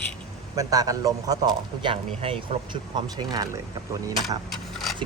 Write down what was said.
แว่นตากันลมข้อต่อทุกอย่างมีให้ครบชุดพร้อมใช้งานเลยกับตัวนี้นะครับ